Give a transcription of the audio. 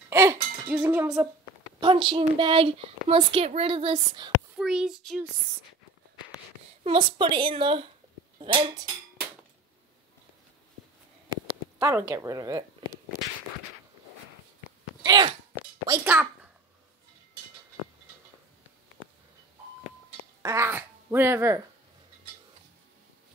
Using him as a punching bag. Must get rid of this freeze juice. Must put it in the vent. That'll get rid of it. Wake up! Ah, whatever.